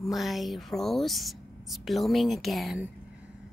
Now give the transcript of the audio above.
My rose is blooming again.